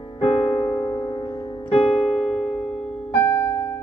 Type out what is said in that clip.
(no speech)